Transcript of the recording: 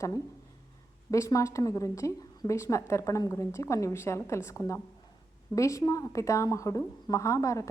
భీష్మాష్టమి గురించి, భీష్మ తర్పణం గురించి కొన్ని విషయాలు తెలుసుకుందాం. భీష్మ పితామహుడు మహాభారత.